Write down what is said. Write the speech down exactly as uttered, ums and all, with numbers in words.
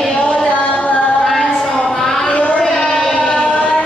I'm so hungry.